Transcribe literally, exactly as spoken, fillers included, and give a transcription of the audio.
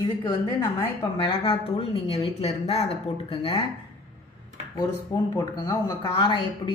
இதுக்கு வந்து நம்ம இப்போ மிளகாத்தூள் நீங்கள் வீட்டில் இருந்தால் அதை போட்டுக்கோங்க. ஒரு ஸ்பூன் போட்டுக்கோங்க. உங்கள் காரம் எப்படி.